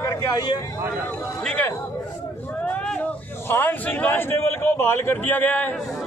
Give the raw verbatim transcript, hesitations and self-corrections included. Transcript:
करके आई है, ठीक है। खान सिंह कांस्टेबल को बहाल कर दिया गया है।